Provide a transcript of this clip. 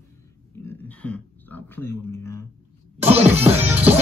Stop playing with me, man.